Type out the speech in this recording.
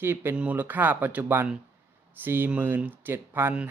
ที่เป็นมูลค่าปัจจุบัน